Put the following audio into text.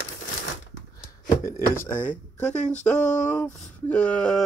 It is a cooking stove. Yeah.